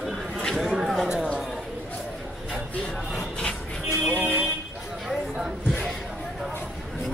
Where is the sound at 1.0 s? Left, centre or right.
Centre.